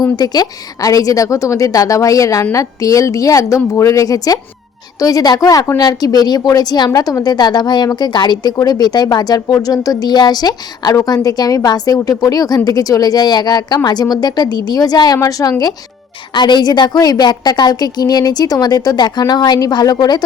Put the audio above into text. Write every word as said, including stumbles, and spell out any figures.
ঘুম থেকে। আর এই যে দেখো তোমাদের দাদা ভাইয়ের রান্না তেল দিয়ে একদম ভরে রেখেছে। তো এই যে দেখো এখন আর কি বেরিয়ে পড়েছি আমরা। তোমাদের দাদাভাই আমাকে গাড়িতে করে বেতাই বাজার পর্যন্ত দিয়ে আসে, আর ওখান থেকে আমি বাসে উঠে পড়ি, ওখান থেকে চলে যাই একা একা। মাঝে মধ্যে একটা দিদিও যায় আমার সঙ্গে। আর এই যে দেখো এই ব্যাগটা কালকে কিনে এনেছি, তোমাদের তো দেখানো হয়নি ভালো করে। তো।